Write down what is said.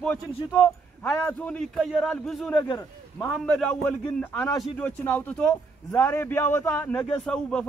ኦችን ሽጦ ሀያቱን ይቀየራል ብዙ ነገር። መሐመድ አወል ግን አናሺዶችን አውጥቶ ዛሬ ቢያወጣ ነገ ሰው።